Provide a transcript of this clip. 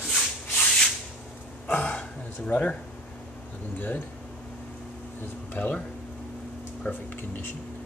There's the rudder, looking good. There's the propeller, perfect condition.